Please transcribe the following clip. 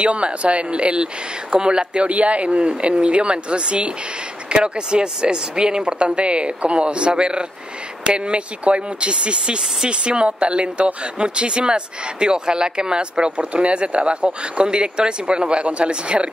Idioma, o sea, como la teoría en mi idioma. Entonces sí, creo que sí es bien importante como saber que en México hay muchísimo talento, muchísimas, digo, ojalá que más, pero oportunidades de trabajo con directores importantes, González Iñárritu.